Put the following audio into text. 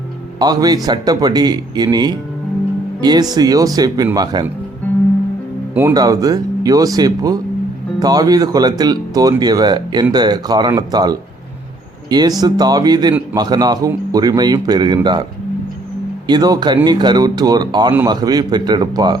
ஆகவே சட்டப்படி இனி இயேசு யோசேப்பின் மகன். மூன்றாவது, யோசேப்பு தாவீது குலத்தில் தோன்றியவர் என்ற காரணத்தால் இயேசு தாவீதின் மகனாகும் உரிமையும் பெறுகின்றார். இதோ கன்னி கருவுற்று ஓர் ஆண் மகவை பெற்றெடுப்பார்.